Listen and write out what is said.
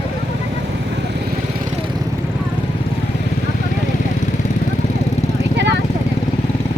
এখানে আসছে।